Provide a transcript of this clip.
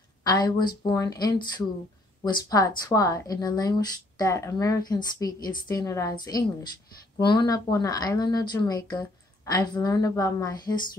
I was born into was Patois, and the language that Americans speak is standardized English. Growing up on the island of Jamaica, I've learned about my history.